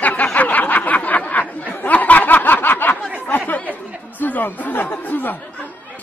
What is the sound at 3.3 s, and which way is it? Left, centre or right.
Chatter, left.